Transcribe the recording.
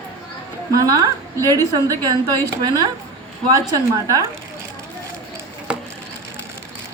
మన లేడీస్ అందరికి ఎంతో ఇష్టమైన వాచ్ అన్నమాట.